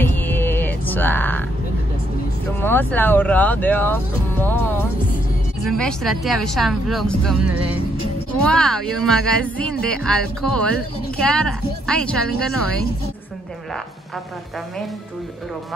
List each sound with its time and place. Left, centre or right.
0.0 s music: centre
2.6 s a woman's voice: centre